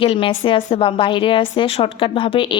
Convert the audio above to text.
মেসে আছে বা বাইরে আছে, শর্টকাটভাবে।